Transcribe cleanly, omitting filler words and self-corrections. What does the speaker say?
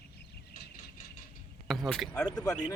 Okay. அடுத்து பார்த்தீங்கன்னா.